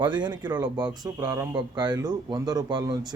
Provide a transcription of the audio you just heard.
15 కిలోల బాక్సు ప్రారంభ కాయలు 100 రూపాయల నుంచి.